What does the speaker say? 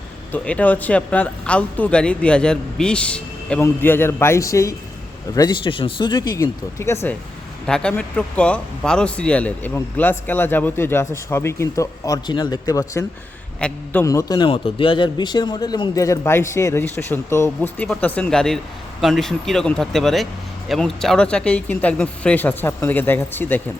তো এটা হচ্ছে আপনার আলতো গাড়ি, 2020 এবং 2022-এই রেজিস্ট্রেশন, সুজুকি কিন্তু, ঠিক আছে? ঢাকা মেট্রো ক 12 সিরিয়ালের এবং গ্লাস কালা যাবতীয় যা আছে সবই কিন্তু অরিজিনাল, দেখতে পাচ্ছেন একদম নতুনের মতো। 2020-এর মডেল এবং 2022-এ রেজিস্ট্রেশন, তো বুঝতেই পারতেছেন গাড়ির কন্ডিশন কীরকম থাকতে পারে। এবং চাওড়া চাকাই কিন্তু একদম ফ্রেশ আছে, আপনাদেরকে দেখাচ্ছি, দেখেন।